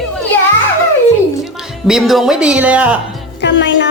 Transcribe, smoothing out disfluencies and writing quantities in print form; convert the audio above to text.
บีมดวงไม่ดีเลยอะ ทำไมนะ?